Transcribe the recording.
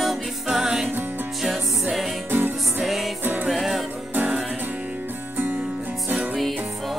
Be fine. Just say you'll stay forever mine until we fall.